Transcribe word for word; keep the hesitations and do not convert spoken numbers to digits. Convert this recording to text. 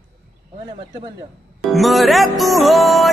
ಮಗನೇ, ಮತ್ತೆ ಬಂದ್ಯಾ? ಮರೆತು.